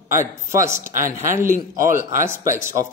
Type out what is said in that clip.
At first and handling all aspects of